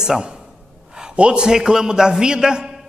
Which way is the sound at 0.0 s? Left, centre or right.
Centre.